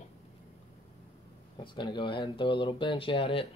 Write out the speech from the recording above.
That's going to go ahead and throw a little bench at it.